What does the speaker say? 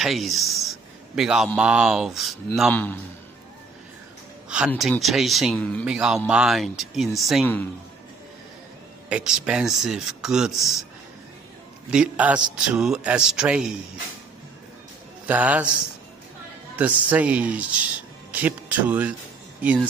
Taste make our mouths numb. Hunting, chasing make our mind insane. Expensive goods lead us to astray. Thus, the sage keep to in.